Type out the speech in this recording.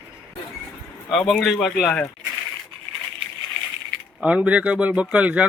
આ બંગડી પાટલા છે, અનબ્રેકેબલ બકલ.